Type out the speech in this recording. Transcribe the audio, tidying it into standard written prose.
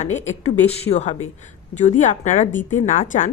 একটু বেশিও হবে। যদি আপনারা দিতে না চান।